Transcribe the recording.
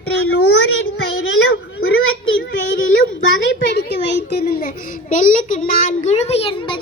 ஊரின் பெயரிலும் உருவத்தின் பெயரிலும் வகைப்படுத்தி வைத்திருந்த நெல்லுக்கு நான்குழுவு என்பது.